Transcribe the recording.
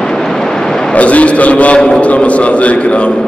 अज़ीज़ तलबा, मोहतरम असातिज़ा किराम।